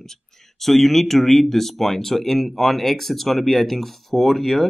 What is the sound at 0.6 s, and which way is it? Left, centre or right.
Speech, centre.